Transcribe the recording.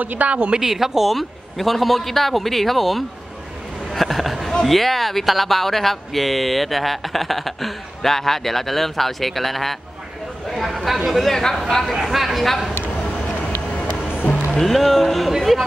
กีตาร์ผมไม่ดีดครับผม มีคนขโมยกีตาร์ผมไม่ดีดครับผม เย้มีตาลาเบาด้วยครับ เย้นะฮะ ได้ฮะ เดี๋ยวเราจะเริ่ม sound check กันแล้วนะฮะ ตั้งไปเรื่อยครับมา15 ทีครับ เลย